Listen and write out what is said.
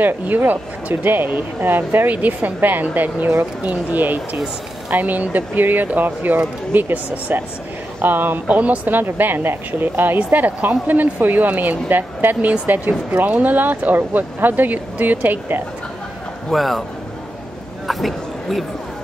Europe today, a very different band than Europe in the 80s. I mean, the period of your biggest success. Almost another band, actually. Is that a compliment for you? I mean, that means that you've grown a lot, or what? How do you take that? Well, I think we've